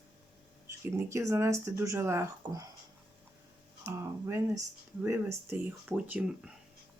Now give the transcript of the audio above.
Шкідників занести дуже легко, а вивести їх потім.